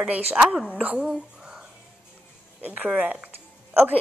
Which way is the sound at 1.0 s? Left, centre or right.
Centre.